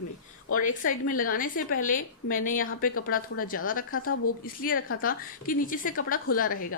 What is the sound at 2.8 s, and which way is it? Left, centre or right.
Speech, left.